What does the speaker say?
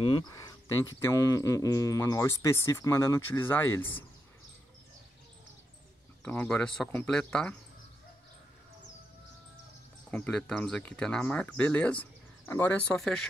1, tem que ter um manual específico mandando utilizar eles. Então agora é só completar. Completamos aqui até na marca, beleza. Agora é só fechar.